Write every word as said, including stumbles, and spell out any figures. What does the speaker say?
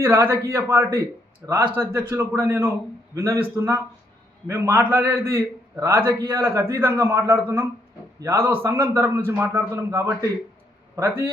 రాజకీయ పార్టీ రాష్ట్ర అధ్యక్షులకు కూడా నేను విన్నవిస్తున్నా. మేము మాట్లాడేది రాజకీయాలకు అతీతంగా మాట్లాడుతున్నాం, యాదవ్ సంఘం తరపు నుంచి మాట్లాడుతున్నాం. కాబట్టి ప్రతి